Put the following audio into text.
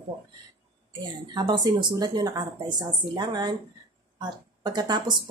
Po. Ayan. Habang sinusulat nyo, nakaharap tayo sa silangan. At pagkatapos po,